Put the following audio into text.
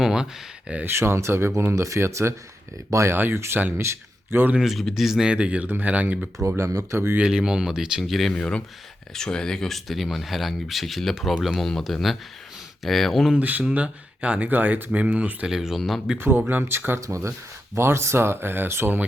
Ama şu an tabii bunun da fiyatı bayağı yükselmiş. Gördüğünüz gibi Disney'e de girdim. Herhangi bir problem yok. Tabii üyeliğim olmadığı için giremiyorum. Şöyle de göstereyim hani herhangi bir şekilde problem olmadığını. Onun dışında yani gayet memnunuz televizyondan. Bir problem çıkartmadı. Varsa sormak